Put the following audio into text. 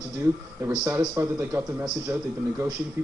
To do. They were satisfied that they got the message out. They've been negotiating.